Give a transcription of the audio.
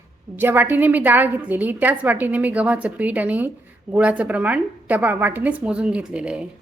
ज्या वाटीने मी डाळ घेतलेली त्याच वाटीने मी गव्हाचं पीठ आणि गुळाचं प्रमाण त्या वाटीनेच मोजून घेतलेलं आहे.